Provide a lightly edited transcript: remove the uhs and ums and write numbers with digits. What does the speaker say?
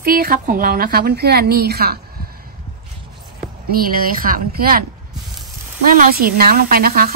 Coffee Cup ของเรานะคะเพื่อนๆนี่ค่ะ นี่เลยค่ะเพื่อนๆเมื่อเราฉีดน้ำลงไปนะคะ